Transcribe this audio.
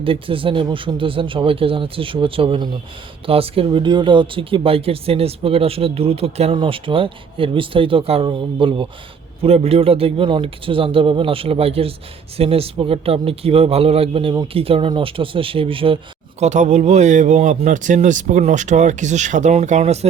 দেখতেছেন এবং শুনতেছেন সবাইকে জানাচ্ছি শুভেচ্ছা অভিনন্দন। তো আজকের ভিডিওটা হচ্ছে কি, বাইকের চেন স্প্রকেট আসলে দ্রুত কেন নষ্ট হয় এর বিস্তারিত কারণ বলবো। পুরো ভিডিওটা দেখবেন, অনেক কিছু জানতে পারবেন। আসলে বাইকের চেন স্প্রকেটটা আপনি কীভাবে ভালো রাখবেন এবং কী কারণে নষ্ট হচ্ছে সেই বিষয়ে কথা বলবো। এবং আপনার চেন স্প্রকেট নষ্ট হওয়ার কিছু সাধারণ কারণ আছে।